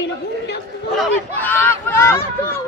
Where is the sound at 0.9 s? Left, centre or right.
Centre.